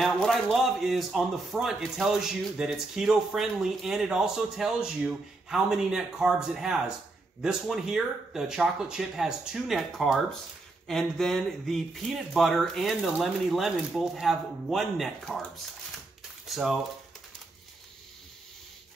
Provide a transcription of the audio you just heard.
Now, what I love is on the front, it tells you that it's keto friendly, and it also tells you how many net carbs it has. This one here, the chocolate chip, has 2 net carbs, and then the peanut butter and the lemony lemon both have 1 net carbs. So